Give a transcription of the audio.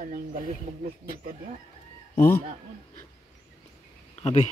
Nang galusbog-lusbog ka diha. Oh. Abi.